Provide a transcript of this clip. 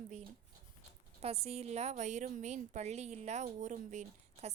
வீண். பசியில்லா வயிறும் வீண் பள்ளியில்லா ஊரும் வீண்.